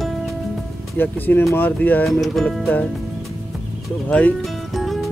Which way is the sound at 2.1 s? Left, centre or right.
Centre.